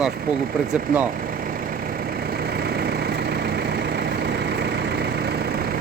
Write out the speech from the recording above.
Наш полуприцепна.